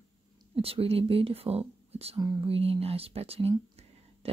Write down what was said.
It's really beautiful with some really nice patterning.